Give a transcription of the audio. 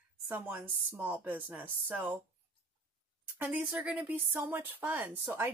someone's small business. So, and these are going to be so much fun. So I